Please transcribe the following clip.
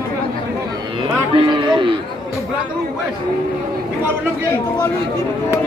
Aku sebelah telu wis. Iki 86 iki.